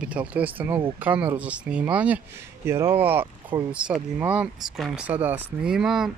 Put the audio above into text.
To jeste novu kameru za snimanje, jer ova koju sad imam, s kojom sada snimam,